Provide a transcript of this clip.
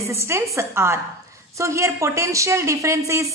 Resistance R. So here potential difference is